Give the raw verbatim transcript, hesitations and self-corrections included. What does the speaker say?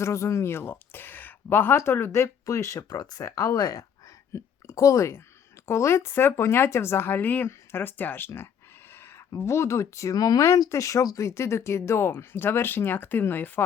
Зрозуміло. Багато людей пише про це, але коли? Коли це поняття взагалі розтяжне? Будуть моменти, щоб йти до, кі- до завершення активної фази.